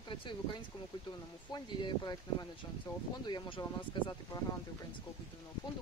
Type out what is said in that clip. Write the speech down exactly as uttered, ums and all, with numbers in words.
Працюю в Українському культурному фонді, я є проектним менеджером цього фонду. Я можу вам розказати про гранти Українського культурного фонду.